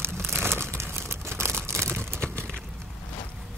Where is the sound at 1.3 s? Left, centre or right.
Right.